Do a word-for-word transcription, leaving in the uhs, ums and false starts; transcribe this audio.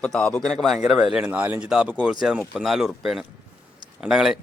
ഇപ്പോൾ താബുക്കിനൊക്കെ ഭയങ്കര വിലയാണ്. നാലഞ്ച് താബുക്ക് ഹോൾസെയിൽ മുപ്പത്തിനാല് ഉറുപ്പ്യാണ്. കണ്ടങ്ങളെ.